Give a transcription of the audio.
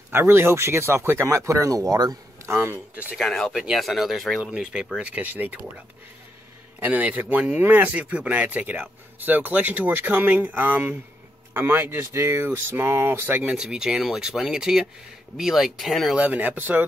I really hope she gets off quick. I might put her in the water, just to kind of help it. Yes, I know there's very little newspaper. It's because they tore it up. And then they took one massive poop and I had to take it out. So collection tour is coming. I might just do small segments of each animal explaining it to you. Be like 10 or 11 episodes.